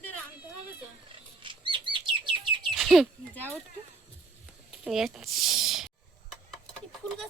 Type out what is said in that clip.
রাঁধতে হবে তো, যাও একটু। যাচ্ছি। ফুল গাছ।